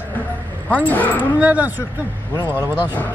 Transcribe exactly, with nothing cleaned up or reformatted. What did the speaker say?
Hangi bunu nereden söktün? Bunu mu arabadan söktüm.